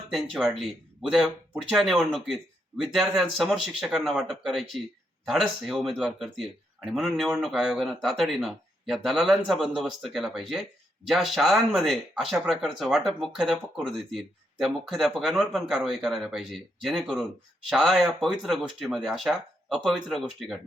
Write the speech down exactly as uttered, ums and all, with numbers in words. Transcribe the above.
त्यांची वाढली. उद्या पुढच्या निवडणुकीत विद्यार्थ्यांसमोर शिक्षकांना वाटप करायची धाडस हे उमेदवार करतील आणि म्हणून निवडणूक आयोगानं तातडीनं या दलालांचा बंदोबस्त केला पाहिजे. ज्या शाळांमध्ये अशा प्रकारचं वाटप मुख्याध्यापक करू देतील, त्या मुख्याध्यापकांवर पण कारवाई करायला पाहिजे, जेणेकरून शाळा या पवित्र गोष्टीमध्ये अशा अपवित्र गोष्टी घडणार.